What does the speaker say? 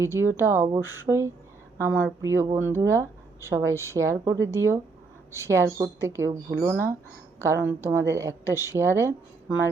ভিডিওটা অবশ্যই আমার প্রিয় বন্ধুরা সবাই শেয়ার করে দিও। শেয়ার করতে কেউ ভুলো না, কারণ তোমাদের একটা শেয়ারে আমার।